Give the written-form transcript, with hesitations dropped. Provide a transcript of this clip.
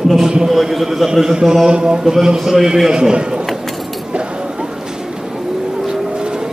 Proszę tu kolegę, żeby zaprezentował, to będą stroje wyjazdowe.